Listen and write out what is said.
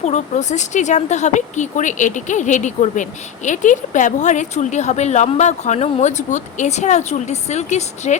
পুরো প্রসেসটি জানতে হবে কি করে এটিকে রেডি করবেন। এটির ব্যবহারে চুলটি হবে লম্বা, ঘন, মজবুত। এছাড়াও চুলটি সিল্কি স্ট্রেট।